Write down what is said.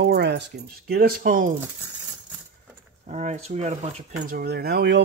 All we're asking, just get us home. All right, so we got a bunch of pins over there. Now we